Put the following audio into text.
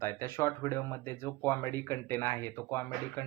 त्या शॉर्ट व्हिडिओमध्ये जो कॉमेडी कंटेंट आहे तो कॉमेडी.